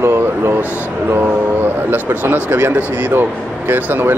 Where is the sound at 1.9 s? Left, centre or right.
Right.